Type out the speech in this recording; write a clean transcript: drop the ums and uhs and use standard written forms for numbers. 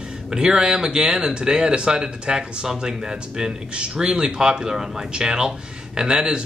But here I am again, and today I decided to tackle something that's been extremely popular on my channel, and that is